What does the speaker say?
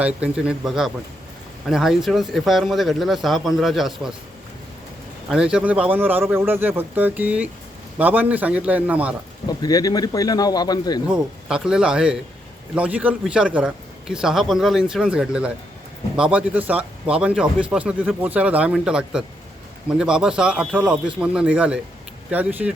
आहेत त्यांचे नीट बघा आपण. आणि हा इन्सिडन्स FIRमध्ये घडलेला 6:15च्या आसपास. आणि याच्यामध्ये बाबांवर आरोप एवढाच आहे फक्त की बाबांनी सांगितलं यांना मारा. पण फिर्यादीमध्ये पहिलं नाव बाबांचं आहे ना? हो, टाकलेलं आहे. लॉजिकल विचार करा की 6:15ला इन्सिडन्स घडलेला आहे. बाबा तिथं बाबांच्या ऑफिसपासून तिथे पोचायला 10 मिनटं लागतात. म्हणजे बाबा 6:18ला ऑफिसमधनं निघाले. त्या दिवशी.